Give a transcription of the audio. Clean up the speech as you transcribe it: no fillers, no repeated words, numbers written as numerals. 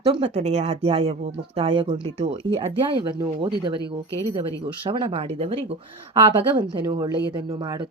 19ನೆಯ ಅಧ್ಯಾಯವು ಮುಕ್ತಾಯಗೊಂಡಿತು. ಈ ಅಧ್ಯಾಯವನ್ನು ಓದಿದವರಿಗೂ, ಕೇಳಿದವರಿಗೂ, ಶ್ರವಣ ಮಾಡಿದವರಿಗೂ ಆ ಭಗವಂತನು ಒಳ್ಳೆಯದನ್ನು.